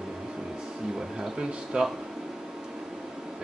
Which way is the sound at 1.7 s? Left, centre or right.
Centre.